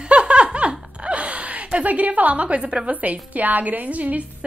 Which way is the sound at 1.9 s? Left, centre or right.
Right.